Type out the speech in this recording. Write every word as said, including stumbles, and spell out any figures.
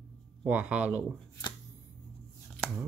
Or a holo.